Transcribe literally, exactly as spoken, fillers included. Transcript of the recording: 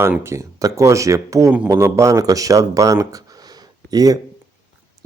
Банки. Також є ПУМБ, Монобанк, Ощадбанк і.